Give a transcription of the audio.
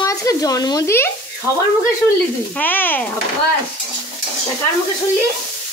আজকে জন্মদিন? সবার মুখে শুনলি তুই? হ্যাঁ। সাবাস। তা কার মুখে শুনলি?